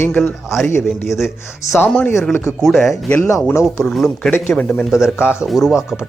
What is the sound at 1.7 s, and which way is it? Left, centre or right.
Speech, left.